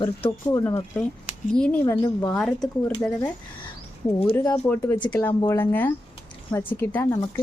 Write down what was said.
ஒரு தொக்கு ஒன்று வைப்பேன். இனி வந்து வாரத்துக்கு ஒரு தடவை ஊறுகாய் போட்டு வச்சுக்கலாம் போலங்க. வச்சுக்கிட்டால் நமக்கு.